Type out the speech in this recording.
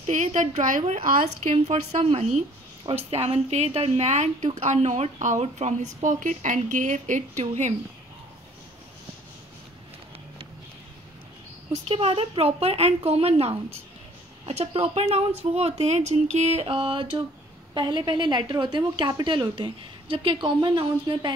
पे the driver asked him for some money. और 7 पे the man took a note out from his pocket and gave it to him. उसके बाद है proper and common nouns. अच्छा, proper nouns वो होते हैं जिनके जो पहले पहले लेटर होते हैं वो कैपिटल होते हैं, जबकि कॉमन नाउन्स में।